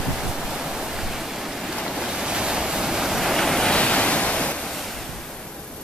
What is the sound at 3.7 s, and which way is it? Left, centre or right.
Ocean, left.